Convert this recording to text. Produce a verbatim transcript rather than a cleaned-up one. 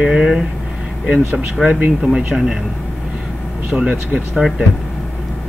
And subscribing to my channel. So let's get started.